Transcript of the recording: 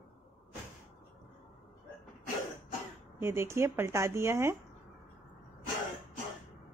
ये देखिए पलटा दिया है।